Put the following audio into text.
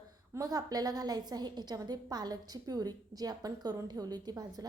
मग आपल्याला घालायचं आहे याच्यामध्ये पालकची प्युरी, जी आपण करून ठेवली होती बाजूला.